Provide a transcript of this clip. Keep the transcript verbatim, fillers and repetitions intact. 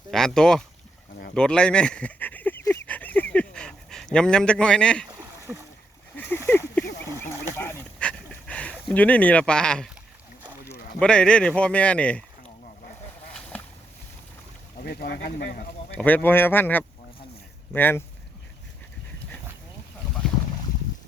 จานตัว โดดไล่ไหม ยำยำจักหน่อยเนี่ย มันอยู่นี่นี่ละปลา บ่ได้เด้นี่พ่อแม่นี่ เอาเพชรพอพันธุ์มาครับ เอาเพชรพ่อแม่พันธุ์ครับ พอพันธุ์ แมน